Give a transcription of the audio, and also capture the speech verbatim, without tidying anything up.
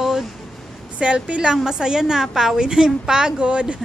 Selfie lang, masaya na, pawi na yung pagod.